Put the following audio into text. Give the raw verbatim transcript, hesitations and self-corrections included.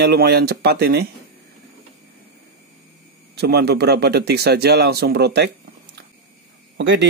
Lumayan cepat ini. Cuman beberapa detik saja langsung protect. Oke, di